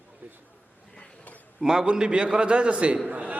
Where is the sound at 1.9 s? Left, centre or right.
Right.